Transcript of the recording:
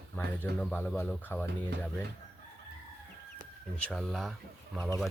মায়ের জন্য ভালো ভালো খাবার নিয়ে যাবেন ইনশাল্লাহ। মা বাবা।